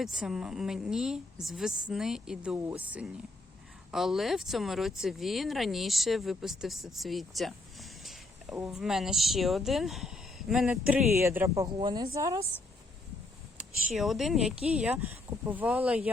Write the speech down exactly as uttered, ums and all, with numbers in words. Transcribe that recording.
Мені з весни і до осені. Але в цьому році він раніше випустив суцвіття. В мене ще один. В мене три драпагони зараз. Ще один, який я купувала.